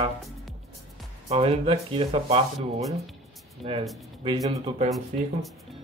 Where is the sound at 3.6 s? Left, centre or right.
Right.